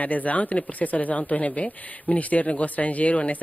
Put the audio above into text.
Adezaun, ita-nia prosesu adezaun to'o ne'ebé, Ministériu Negósiu Estranjeiru hanesan